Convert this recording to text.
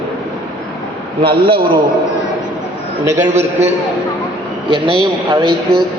நல்ல ஒரு நிகழ்விற்கு என்னையும் அழைத்து.